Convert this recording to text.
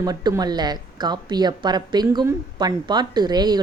மட்டுமல்ல, காப்பியப் பரப்பெங்கும் பண்பாட்டு ரேகைகளும்.